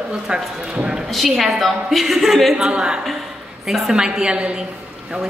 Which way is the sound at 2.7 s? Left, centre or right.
Centre.